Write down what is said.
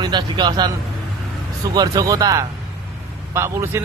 Lintas di kawasan Sukoharjo Kota. Pak Polisi.